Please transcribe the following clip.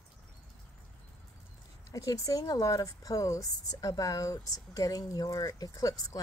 I keep seeing a lot of posts about getting your eclipse